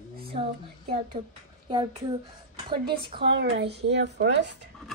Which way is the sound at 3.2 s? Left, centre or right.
Right.